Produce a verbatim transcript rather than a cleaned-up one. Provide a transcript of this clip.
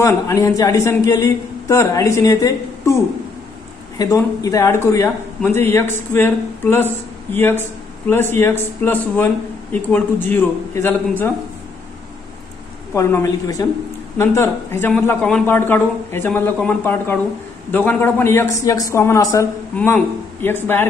One आणि ह्यांची addition केली तर ॲडिशन येते टू. हे दोन इथे ॲड करूया, म्हणजे x square plus x plus x plus one equal to zero. हे झालं तुमचं पॉलिनॉमियल इक्वेशन. नंतर ह्याच्यामधला कॉमन पार्ट काढू, ह्याच्यामधला कॉमन पार्ट काढू. दोघांकडे पण x x common असेल, मग एक्स बाहेर.